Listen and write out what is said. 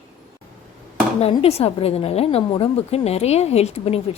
நண்டு சாப்பிட்றதுனால நம்ம உடம்புக்கு நிறைய ஹெல்த் பெனிஃபிட்ஸ்.